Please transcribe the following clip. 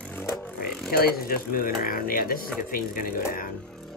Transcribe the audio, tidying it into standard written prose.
Right, Achilles is just moving around. Yeah, this thing's gonna go down.